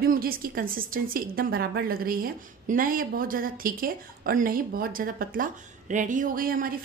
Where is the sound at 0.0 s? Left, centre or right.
Right.